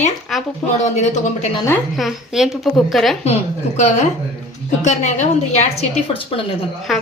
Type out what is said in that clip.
ಆ ಪಪ್ಪು. ನೋಡು, ಒಂದು ಇದು ತೊಗೊಂಡ್ಬಿಟ್ಟೆ ನಾನು. ಹಾಂ, ಏನು ಪಪ್ಪು, ಕುಕ್ಕರ್? ಕುಕ್ಕರ್ನ್ಯಾಗ ಒಂದು 2 ಸೀಟಿ ಫುಡ್ಸ್ಬಿಡೋಣ ಅದನ್ನ. ಹಾಂ.